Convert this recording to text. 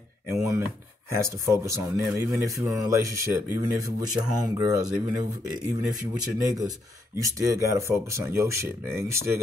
And woman has to focus on them. Even if you're in a relationship, even if you're with your homegirls, even if you're with your niggas, you still got to focus on your shit, man. You still